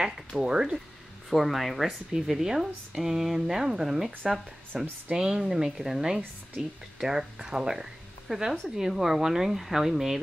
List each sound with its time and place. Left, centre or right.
0.4 s speech: centre
1.3 s speech: centre